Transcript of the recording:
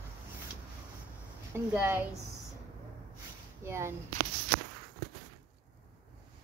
Yan guys. Yan.